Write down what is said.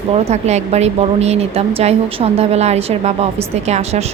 বড় থাকলে একবারই বড় নিয়ে নিতাম। যাই হোক, সন্ধ্যাবেলা আরিশের বাবা অফিস থেকে আসার